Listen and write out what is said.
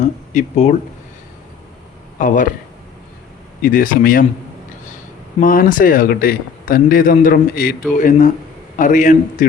ഇപ്പോൾ അവർ. ഇതേസമയം മാനസയാകട്ടെ തന്റെ തന്ത്രം ഏറ്റോ എന്ന് അറിയാൻ.